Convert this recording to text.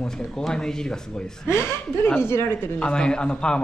うんですけど、後輩のいじりがすごいです。誰にいじられてるんですか？あの辺、パーマ。